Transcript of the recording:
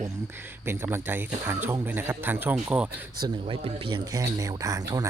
ผมเป็นกำลังใจให้กับทางช่องด้วยนะครับ ทางช่องก็เสนอไว้เป็นเพียงแค่แนวทางเท่านั้น